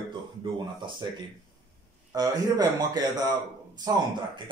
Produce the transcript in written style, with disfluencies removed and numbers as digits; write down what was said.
Juttu duunata sekin. Hirveän makea tää soundtrack.